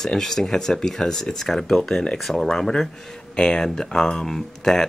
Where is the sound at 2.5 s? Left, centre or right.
Centre.